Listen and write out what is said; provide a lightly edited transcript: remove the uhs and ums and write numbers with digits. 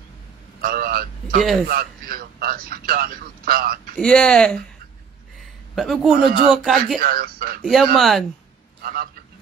All right. Yes. Glad to hear you, I can't even talk. Yeah. Let me go no joke again. Yeah, man. And happy.